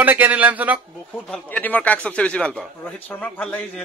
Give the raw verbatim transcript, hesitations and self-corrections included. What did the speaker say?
নে কেন উইলিয়ামছনক? বহুত ভাল পাওঁ। ইণ্ডিয়া টীমৰ কাক চবচে বেছি ভাল পাওঁ? ৰোহিত শৰ্মাক ভাল লাগে। যিহেতু।